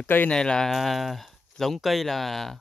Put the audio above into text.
Cây này là giống cây là.